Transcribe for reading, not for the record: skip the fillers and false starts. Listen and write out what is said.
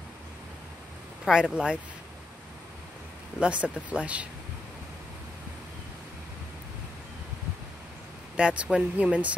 Pride of life, lust of the flesh. That's when humans